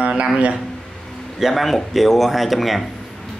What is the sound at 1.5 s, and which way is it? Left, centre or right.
Speech, centre.